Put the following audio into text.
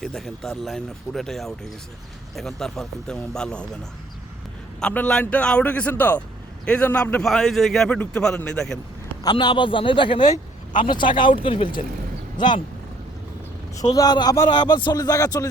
এই দেখেন তার লাইন পুরোটাই আউট হয়ে গেছে। এখন তার পার্কিং তেমন ভালো হবে না। আপনার লাইনটা আউট হয়ে গেছেন তো, এই জন্য আপনি এই যে গ্যাপে ঢুকতে পারেন নাই। দেখেন আপনি আবার যান, এই দেখেন, এই আপনি চাকা আউট করে ফেলছেন, যান সোজা, আর আবার আবার চলে জায়গা চলে।